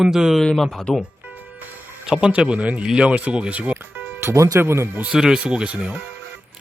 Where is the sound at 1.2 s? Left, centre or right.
Right.